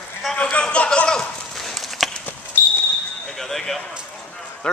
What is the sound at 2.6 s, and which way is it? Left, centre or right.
Basketball bounce, left.